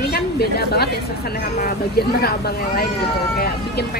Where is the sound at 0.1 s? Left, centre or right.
Left.